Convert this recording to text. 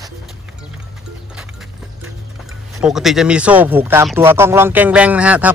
ปกติจะมีโซ่ผูกตามตัวก้องล่องแก้งแรงนะฮะถ้า